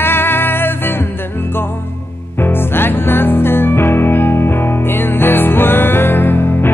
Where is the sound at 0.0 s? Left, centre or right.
Left.